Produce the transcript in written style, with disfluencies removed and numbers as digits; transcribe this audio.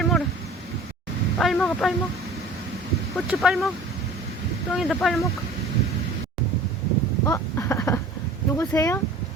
먹어라. 빨리 먹어, 빨리 먹어. 고추 빨리 먹어. 똥이도 빨리 먹어. 어? 누구세요?